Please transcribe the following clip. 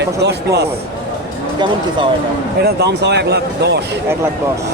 10 plus. কেমন কি চাওয়া এটা? এটার দাম চাওয়া 1,10,000। 1,10,000।